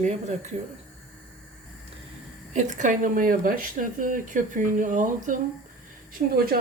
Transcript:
Bırakıyorum. Et kaynamaya başladı. Köpüğünü aldım. Şimdi ocağı